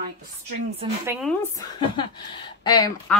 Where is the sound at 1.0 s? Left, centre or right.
Centre.